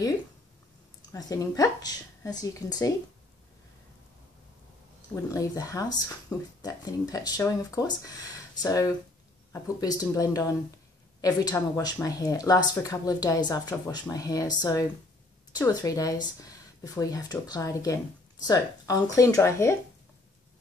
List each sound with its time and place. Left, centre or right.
1.1 s speech: centre
5.1 s speech: centre